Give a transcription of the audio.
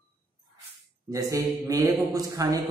जैसे मेरे को कुछ खाने।